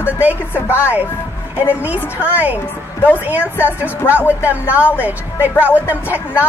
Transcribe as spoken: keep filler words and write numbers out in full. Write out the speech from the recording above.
That they could survive. And in these times, those ancestors brought with them knowledge. They brought with them technology.